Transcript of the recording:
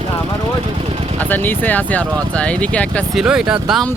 আচ্ছা, নিচে আছে আরো। আচ্ছা, এইদিকে একটা ছিল, এটার দাম।